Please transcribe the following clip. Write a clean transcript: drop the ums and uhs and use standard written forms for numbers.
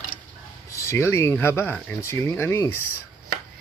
Siling haba and siling anis.